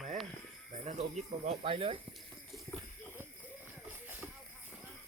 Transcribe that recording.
แหมแหมนั่นโดมยิกเบาๆไปเลย